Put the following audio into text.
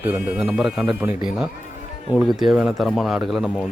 2 இந்த நம்பரை கான்டாக்ட் பண்ணிக்கிட்டிங்கன்னா உங்களுக்கு தேவையான தரமான ஆடுகளை நம்ம வந்து.